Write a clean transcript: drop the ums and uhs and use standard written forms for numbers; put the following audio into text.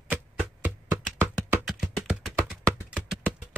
(no speech)